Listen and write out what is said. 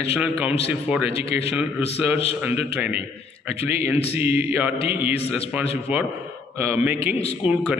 National Council for Educational Research and Training. Actually, NCERT is responsible for making school curriculum.